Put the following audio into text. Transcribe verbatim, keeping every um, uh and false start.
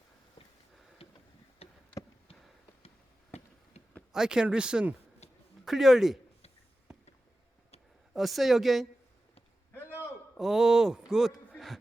I can listen clearly. Uh, say again. Hello. Oh, good.